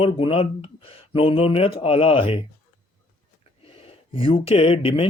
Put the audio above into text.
गुन्हा नोंदवण्यात आला आहे. UK.